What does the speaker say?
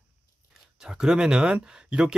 자, 그러면은 이렇게.